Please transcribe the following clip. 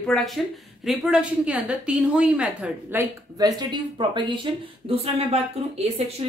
Reproduction के अंदर तीनों ही method like vegetative propagation, दूसरा मैं बात करूं एसेक्सुअल।